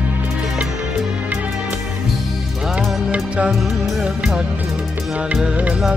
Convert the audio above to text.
බාලචන්ද්‍ර කටු නලල.